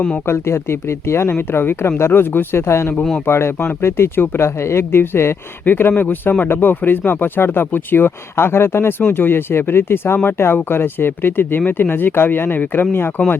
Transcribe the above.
મોકલતી હતી પ્રીતિ. અને મિત્રો, વિક્રમ દરરોજ ગુસ્સે થાય અને બૂમો પાડે, પણ પ્રીતિ ચૂપ રહે. એક દિવસે વિક્રમે ગુસ્સામાં ડબ્બો ફ્રીજમાં પછાડતા પૂછ્યું, "આખરે તને શું જોઈએ છે, પ્રીતિ? શા માટે આવું કરે છે?" પ્રીતિ ધીમેથી નજીક આવી અને વિક્રમની આંખોમાં.